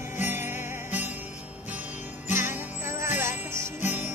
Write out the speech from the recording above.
あなたは私。